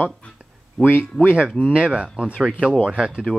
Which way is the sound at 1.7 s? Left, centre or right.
Centre.